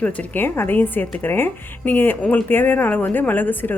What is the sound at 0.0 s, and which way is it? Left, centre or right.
Speech, left.